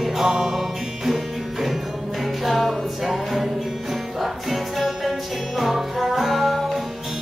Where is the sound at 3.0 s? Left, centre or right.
Centre.